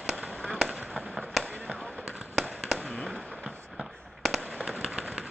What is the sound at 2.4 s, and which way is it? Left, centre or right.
Fireworks, centre.